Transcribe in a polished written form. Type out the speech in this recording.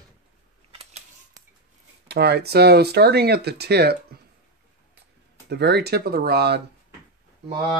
All right, so starting at the tip, the very tip of the rod, my